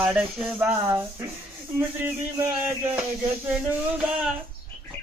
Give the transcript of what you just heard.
बा मुसरी बी माझ घसणू बा.